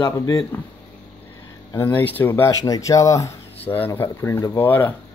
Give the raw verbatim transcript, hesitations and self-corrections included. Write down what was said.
Up a bit, and then these two are bashing each other, so and I've had to put in a divider.